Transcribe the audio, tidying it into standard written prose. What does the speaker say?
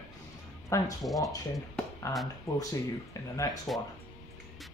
Thanks for watching, and we'll see you in the next one.